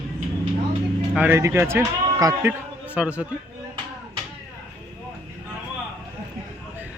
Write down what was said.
আর এইদিকে আছে কার্তিক সরস্বতী।